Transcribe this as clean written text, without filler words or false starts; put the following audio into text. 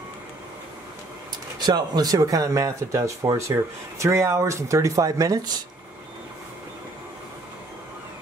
So let's see what kind of math it does for us here. 3 hours and 35 minutes.